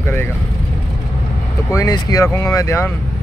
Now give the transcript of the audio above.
करेगा। तो कोई नहीं, इसकी रखूँगा मैं ध्यान।